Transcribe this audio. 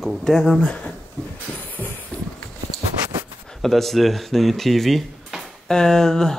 Go down. Oh, that's the new TV. And